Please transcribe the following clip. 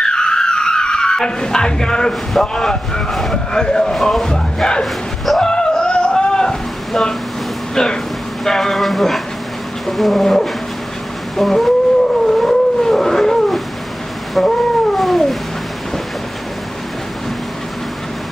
I got him. Oh my God. No.